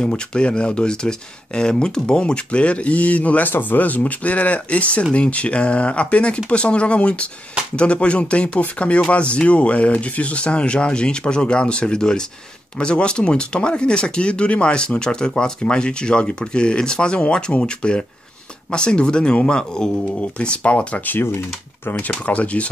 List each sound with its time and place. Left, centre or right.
0.0 s speech: centre
21.1 s speech: left